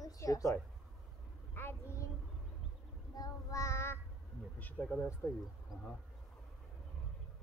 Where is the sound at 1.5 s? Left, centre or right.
Left.